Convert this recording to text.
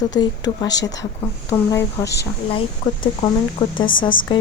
তো একটু পাশে থাকো, তোমরাই ভরসা। লাইক করতে, কমেন্ট করতে আর সাবস্ক্রাইব।